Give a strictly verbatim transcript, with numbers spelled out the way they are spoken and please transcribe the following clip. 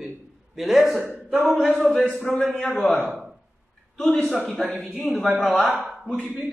Beleza? Então vamos resolver esse probleminha agora. Tudo isso aqui está dividindo, vai para lá, multiplicando.